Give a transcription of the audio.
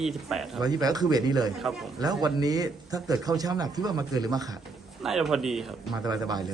28ครับ 128ก็คือ weight นี้เลย ครับผม แล้ววันนี้ถ้าเกิดเข้าชั่งน้ำหนักคิดว่ามาเกินหรือมาขาด น่าจะพอดีครับ มาสบายๆเลย